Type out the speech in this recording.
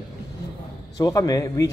So kami, we